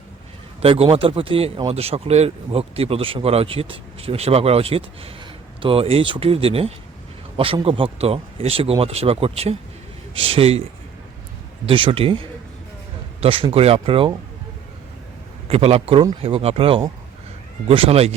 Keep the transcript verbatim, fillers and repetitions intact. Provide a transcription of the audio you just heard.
তাই গোমাতার প্রতি আমাদের সকলের ভক্তি প্রদর্শন করা উচিত, সেবা করা উচিত। তো এই ছুটির দিনে অসংখ্য ভক্ত এসে গোমাতা সেবা করছে। সেই দৃশ্যটি দর্শন করে আপনারাও কৃপা লাভ করুন এবং আপনারাও গোশালায়।